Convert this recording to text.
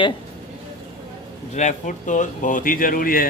Dry fruit तो बहुत ही ज़रूरी है।